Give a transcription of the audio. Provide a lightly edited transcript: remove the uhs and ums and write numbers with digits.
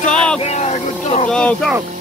Dog! Yeah, good dog, good dog.